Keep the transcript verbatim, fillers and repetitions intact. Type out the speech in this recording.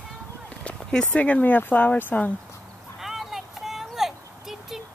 He's singing me a flower song. I like flowers. Do, do,